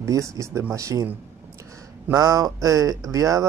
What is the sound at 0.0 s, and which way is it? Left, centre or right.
Speech, right.